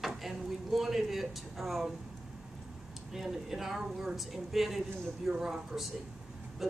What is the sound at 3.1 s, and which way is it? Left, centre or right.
Speech, centre.